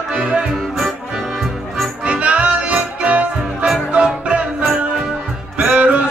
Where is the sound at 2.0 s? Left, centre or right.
Right.